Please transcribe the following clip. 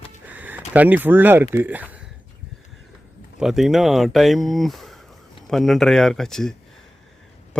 தண்ணி ஃபுல்லாக இருக்குது. பார்த்தீங்கன்னா டைம் 12:30 இருக்காச்சு.